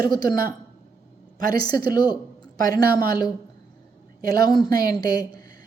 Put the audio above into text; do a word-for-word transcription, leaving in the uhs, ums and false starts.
జరుగుతున్న పరిస్థితులు, పరిణామాలు ఎలా ఉంటున్నాయంటే.